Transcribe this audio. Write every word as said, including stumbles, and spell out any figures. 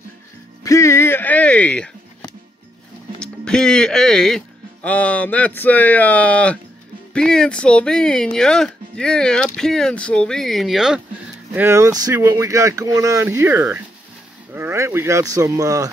P A. P A. Um, that's a uh, Pennsylvania. Yeah, Pennsylvania. And let's see what we got going on here. All right, we got some uh,